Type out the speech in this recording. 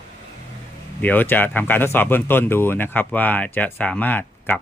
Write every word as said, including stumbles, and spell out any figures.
เดี๋ยวจะทำการทดสอบเบื้องต้นดูนะครับว่าจะสามารถกลับ